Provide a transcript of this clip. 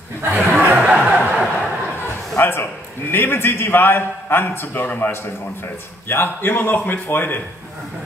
Also, nehmen Sie die Wahl an zum Bürgermeister in Hohenfels. Ja, immer noch mit Freude.